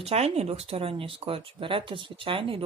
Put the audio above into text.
Звичайний двосторонній скотч, берете звичайний.